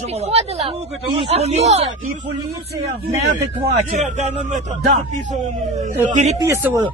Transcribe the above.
Підходила. І поліція в неадекваті. Да, нам это Да. Переписываю.